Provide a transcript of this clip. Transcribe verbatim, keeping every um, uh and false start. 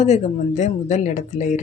மோதகம் வந்து முதல் இடத்துல இருக்கு.